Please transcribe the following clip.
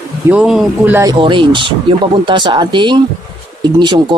Yung kulay orange, yung papunta sa ating ignition coil.